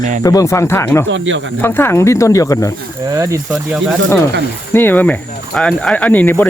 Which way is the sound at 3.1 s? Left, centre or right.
Right.